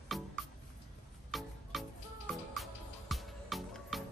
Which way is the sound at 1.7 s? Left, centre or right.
Centre.